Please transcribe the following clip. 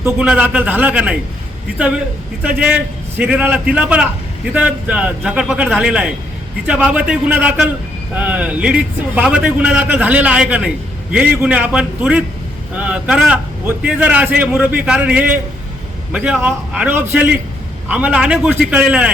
तो गुन्हा दाखल झाला का नाही? तिचं जे शरीराला तिला पण तिथं झकडपकड झालेला आहे, तिच्याबाबतही गुन्हा दाखल, लेडीज बाबतही गुन्हा दाखल झालेला आहे का नाही, हेही गुन्हे आपण त्वरित करा. व ते जर असे मुरबी, कारण हे म्हणजे अनऑफिशियली आम्हाला अनेक गोष्टी कळलेल्या आहेत.